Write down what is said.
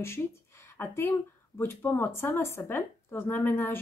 A tým buď pomôcť sama sebe, to znamená,